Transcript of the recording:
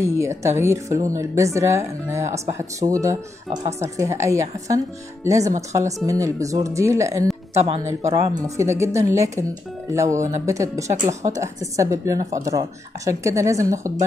اي تغيير في لون البذرة، ان أصبحت سودة أو حصل فيها اي عفن، لازم اتخلص من البذور دي، لأن طبعا البراعم مفيدة جدا، لكن لو نبتت بشكل خاطئ هتتسبب لنا في اضرار. عشان كده لازم ناخد بالنا.